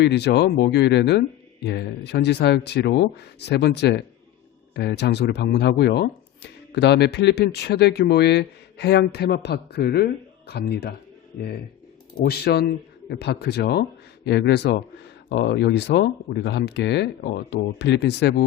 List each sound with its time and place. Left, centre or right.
0.0 s speech: left
12.2 s speech: left